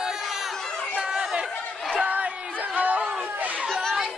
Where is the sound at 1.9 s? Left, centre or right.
Right.